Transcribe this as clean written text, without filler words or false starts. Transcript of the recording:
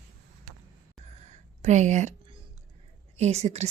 Prayer. Yesu.